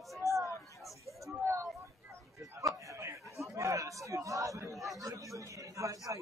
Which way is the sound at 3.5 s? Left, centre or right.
Right.